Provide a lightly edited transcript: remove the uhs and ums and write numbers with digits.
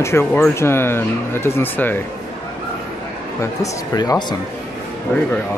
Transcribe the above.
Country of origin, it doesn't say. But this is pretty awesome. Very, very awesome.